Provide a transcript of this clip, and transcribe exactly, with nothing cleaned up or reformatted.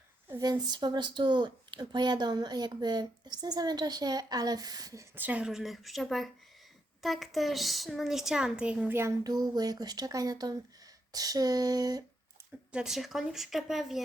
Więc po prostu pojadą jakby w tym samym czasie, ale w trzech różnych przyczepach. Tak też, no nie chciałam, tak jak mówiłam, długo jakoś czekać na tą trzy, dla trzech koni przyczepę, więc.